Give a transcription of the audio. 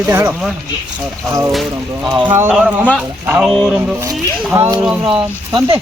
હેડો. આવો રામ રામ. આવો રામ રામ. આવો રામ રામ. આવો રામ રામ. શાંતિ.